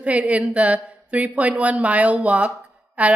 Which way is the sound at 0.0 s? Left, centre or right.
Right.